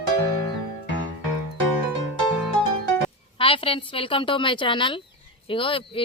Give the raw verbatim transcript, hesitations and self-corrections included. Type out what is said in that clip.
Hi friends, welcome to my channel. Ego.